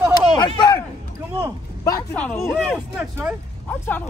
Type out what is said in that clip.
High five! Come on. Back to the food. You know what's next, right? I'm trying to.